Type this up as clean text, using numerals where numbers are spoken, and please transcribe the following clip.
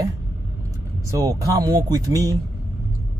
So come walk with me.